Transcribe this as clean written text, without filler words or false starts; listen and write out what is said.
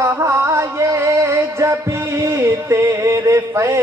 रहा ये जबी तेरे।